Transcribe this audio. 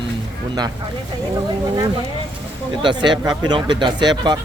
คุณนะ โอ้ย เป็นตาแซ่บครับพี่น้อง เป็นตาแซ่บครับ